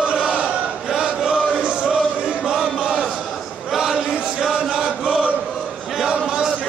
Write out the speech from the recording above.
Για το εισόδημά μας, κάλυψη αναγκών για μας.